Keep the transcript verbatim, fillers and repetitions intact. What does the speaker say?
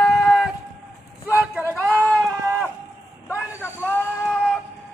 सलाम करेगा। दाहिने का सलाम।